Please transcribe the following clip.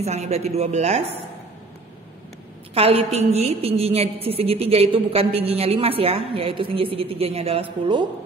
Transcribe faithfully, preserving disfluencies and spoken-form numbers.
Misalnya berarti dua belas kali tinggi, tingginya si segitiga itu bukan tingginya limas ya, yaitu tinggi segitiganya adalah sepuluh.